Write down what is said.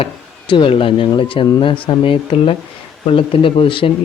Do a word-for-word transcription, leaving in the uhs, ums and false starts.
Correct വെള്ളമാണ്. ഞങ്ങൾ ചെന്ന സമയത്തുള്ള വെള്ളത്തിന്റെ പൊസിഷൻ.